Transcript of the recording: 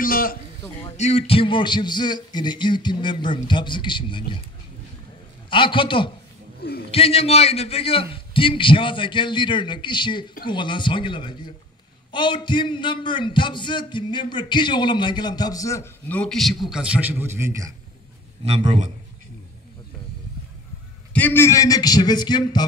La iu team work shipüzü, ino iu team member mthapüzü kishi mlani kea. Akhoto. Kenye ngo ino vekeu team kishewa tsa ke leader no kishi kughola songila vekeu. O team number mthapüzü, team member kije ghola mlani kela mthapüzü, no kishi ku construction huthi veni kea. Number 1. Team leader ino kishevetsü kemu ta.